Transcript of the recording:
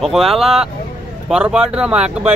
ఒకవేళ పొరపాటున మా అక్క.